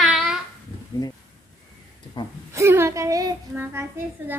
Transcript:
Ini cepat. Terima kasih sudah.